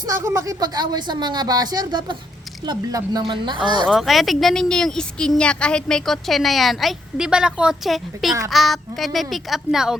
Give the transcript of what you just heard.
Na ako makipag-away sa mga basher, dapat love-love naman na. Oo, kaya tignan ninyo yung skin niya kahit may kotse na yan. Ay, di ba la kotse? Pick up. Kahit may pick up na, oh.